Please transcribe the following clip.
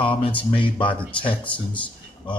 Comments made by the Texans.